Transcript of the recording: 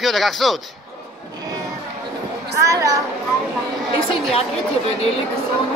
და გახსოვთ? არა. ესენი აკეთებენ ელექტრონულ.